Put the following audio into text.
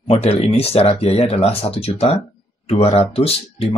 Model ini secara biaya adalah 1.250.000.